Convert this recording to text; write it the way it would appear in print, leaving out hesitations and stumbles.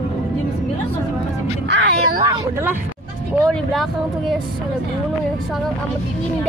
Jam 9 masih. Ah, elah, udahlah. Oh, di belakang tuh guys, ada gunung yang sangat amat indah.